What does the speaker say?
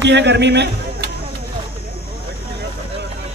है गर्मी में।